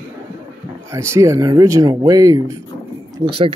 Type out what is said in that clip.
I see an original wave. Looks like